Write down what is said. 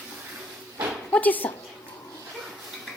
어딨어?